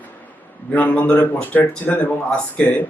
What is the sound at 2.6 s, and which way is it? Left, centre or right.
Speech, centre.